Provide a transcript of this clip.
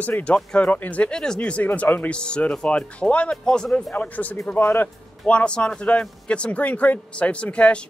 Electricity.co.nz. It is New Zealand's only certified climate positive electricity provider. Why not sign up today? Get some green cred, save some cash.